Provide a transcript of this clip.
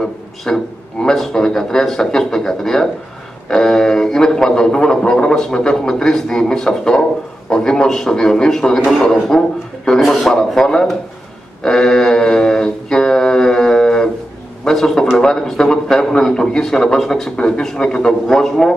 Μέσα στο 2013, στις αρχές του 2013. Είναι χρηματοδοτούμενο πρόγραμμα, συμμετέχουμε τρεις δήμοι σε αυτό, ο Δήμος Διονύσου, ο Δήμος Ωρωπού και ο Δήμος Μαραθώνα. Και μέσα στο Φλεβάρι πιστεύω ότι θα έχουν λειτουργήσει για να μπορέσουν να εξυπηρετήσουν και τον κόσμο.